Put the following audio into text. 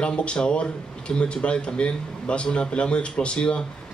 Gran boxeador, Timothy Bradley también, va a ser una pelea muy explosiva.